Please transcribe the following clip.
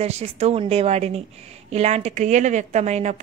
ప్రదర్శిస్తూ ఉండేవాడిని. ఇలాంటి క్రియలు వ్యక్తమైనప్పుడు.